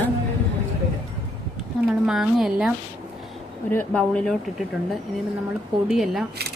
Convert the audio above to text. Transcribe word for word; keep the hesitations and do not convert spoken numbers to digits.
നമ്മൾ മാങ്ങയെല്ലാം ഒരു ബൗളിലോട്ടിട്ടിട്ടുണ്ട്. ഇനി നമ്മൾ പൊടിയെല്ലാം.